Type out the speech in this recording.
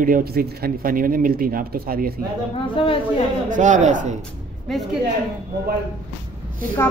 Video किसी funny में मिलती ना, अब तो सारी ऐसी हैं। हाँ, सब ऐसी है। सब ऐसे। मैं इसकी अच्छी है। मोबाइल। एक।